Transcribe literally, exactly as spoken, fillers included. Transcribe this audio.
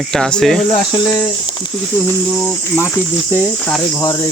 একটা আছে। হলো আসলে কিছু কিছু হিন্দু মাটি দিছে তারে ঘরে।